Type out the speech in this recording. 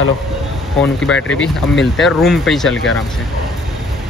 चलो फ़ोन की बैटरी भी, अब मिलते हैं रूम पे ही चल के आराम से।